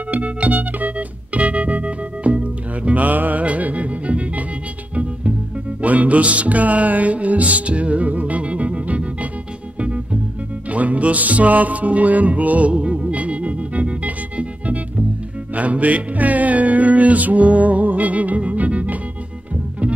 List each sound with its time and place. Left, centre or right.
0.1 s music: right
5.8 s music: right